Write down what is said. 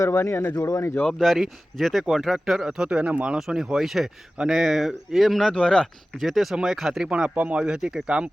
કરવાની અને જોડવાની જવાબદારી જે તે કોન્ટ્રાક્ટર અથવા તો એના માણસોની હોય છે અને એમના દ્વારા જે તે સમયે ખાતરી પણ આપવામાં આવી હતી કે કામ.